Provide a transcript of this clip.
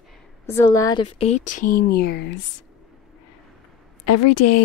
Was a lad of 18 years. Every day